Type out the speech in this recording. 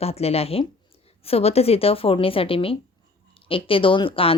घातलेलं आहे. सोबतच इथं फोडणीसाठी मी 1 ते 2 कांदे.